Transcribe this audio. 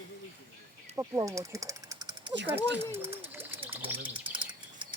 Поплавочек.